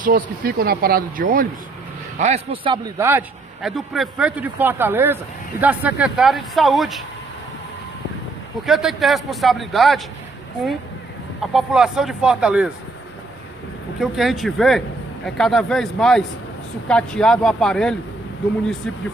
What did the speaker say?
Pessoas que ficam na parada de ônibus, a responsabilidade é do prefeito de Fortaleza e da secretária de saúde. Porque tem que ter responsabilidade com a população de Fortaleza. Porque o que a gente vê é cada vez mais sucateado o aparelho do município de